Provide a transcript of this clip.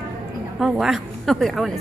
Oh wow. I want to.